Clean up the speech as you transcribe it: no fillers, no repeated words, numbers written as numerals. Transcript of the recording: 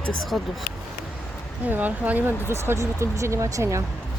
Tych schodów. Nie wiem, ale chyba nie będę tu schodzić, bo tu nigdzie nie ma cienia.